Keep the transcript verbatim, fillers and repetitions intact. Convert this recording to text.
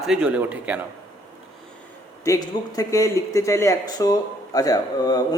জ্বলে ওঠে কেন? টেক্সট বুক থেকে লিখতে চাইলে একশো, আচ্ছা।